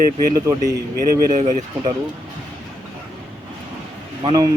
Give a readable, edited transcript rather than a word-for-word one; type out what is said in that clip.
పేర్లతోటి వేరే వేరేగా చేసుకుంటారు. మనం.